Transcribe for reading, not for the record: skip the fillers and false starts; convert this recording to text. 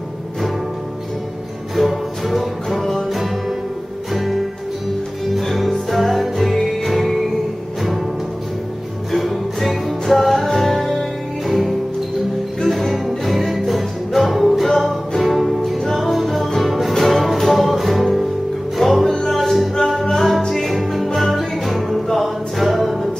ก็ทุกคน ดูแสนดี ดูจริงใจ ก็ยินดีได้แต่จะ no no no no no no ก็เพราะเวลาฉันรักรักจริงมันมาไม่มีเหมือนตอนเธอมา